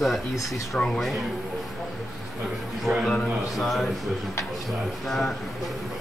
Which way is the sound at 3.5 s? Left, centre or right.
Centre.